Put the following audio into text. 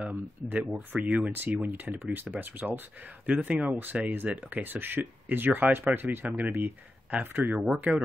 that work for you and see when you tend to produce the best results. The other thing I will say is that, okay, so is your highest productivity time going to be after your workout?